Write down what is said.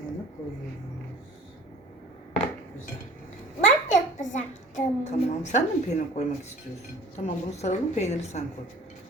Peynirini koyuyoruz. Güzel. Ben de yapacaktım. Tamam. Sen de mi peynir koymak istiyorsun? Tamam, bunu saralım, peyniri sen koy.